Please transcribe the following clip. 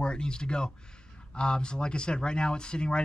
Where it needs to go. So like I said, right now it's sitting right